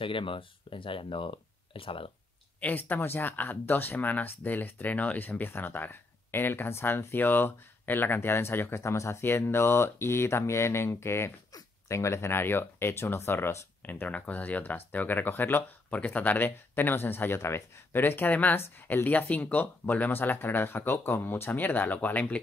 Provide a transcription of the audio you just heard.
Seguiremos ensayando el sábado. Estamos ya a 2 semanas del estreno y se empieza a notar. En el cansancio, en la cantidad de ensayos que estamos haciendo y también en que tengo el escenario hecho unos zorros, entre unas cosas y otras. Tengo que recogerlo porque esta tarde tenemos ensayo otra vez. Pero es que además, el día 5 volvemos a la escalera de Jacob con mucha mierda, lo cual ha implicado